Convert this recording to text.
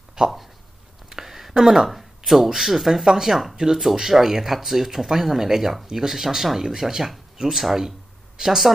好，那么呢，走势分方向，就是走势而言，它只有从方向上面来讲，一个是向上，一个是向下，如此而已。向上。